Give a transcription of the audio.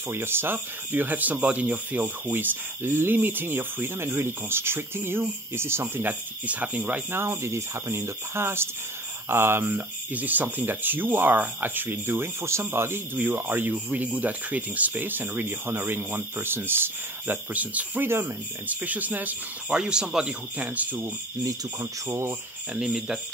For yourself? Do you have somebody in your field who is limiting your freedom and really constricting you? Is this something that is happening right now? Did it happen in the past? Is this something that you are actually doing for somebody? Are you really good at creating space and really honoring that person's freedom and spaciousness? Or are you somebody who tends to need to control and limit that